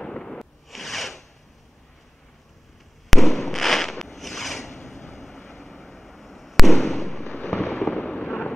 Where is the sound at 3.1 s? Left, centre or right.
Centre.